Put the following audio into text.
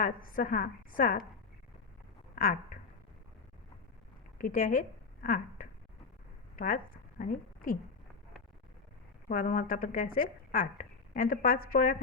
5, 6, 7, 8. किती आहेत? 8. 5 आणि 3. वारंवारता पण काय असेल? 8. यानंतर 5 पोळ्या.